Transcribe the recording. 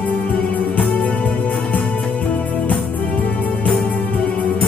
(no speech)